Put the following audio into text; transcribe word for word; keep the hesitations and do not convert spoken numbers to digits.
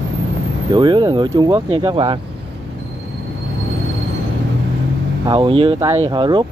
Chủ yếu là người Trung Quốc nha các bạn. Hầu như tay họ rút.